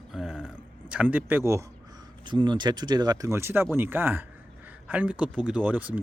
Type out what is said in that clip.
잔디 빼고 죽는 제초제 같은 걸 치다 보니까 할미꽃 보기도 어렵습니다.